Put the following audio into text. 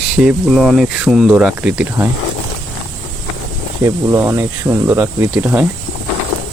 শেপগুলো অনেক সুন্দর আকৃতির হয়, শেপগুলো অনেক সুন্দর আকৃতির হয়।